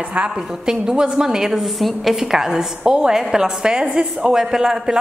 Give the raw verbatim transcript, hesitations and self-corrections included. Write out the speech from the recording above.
Rápido, tem duas maneiras assim eficazes, ou é pelas fezes ou é pela, pela